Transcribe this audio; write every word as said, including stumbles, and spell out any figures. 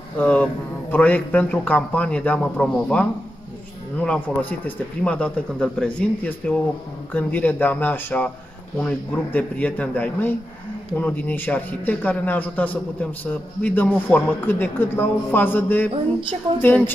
Uh, proiect pentru campanie de a mă promova. Deci nu l-am folosit, este prima dată când îl prezint, este o gândire de-a mea și a unui grup de prieteni de-ai mei, unul din ei și arhitect, care ne-a ajutat să putem să îi dăm o formă cât de cât la o fază de, În ce de.